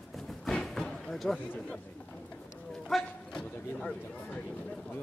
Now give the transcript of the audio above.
来这。